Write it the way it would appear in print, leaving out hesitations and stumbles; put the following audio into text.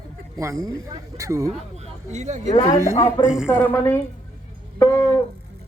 One, two, Land offering ceremony to.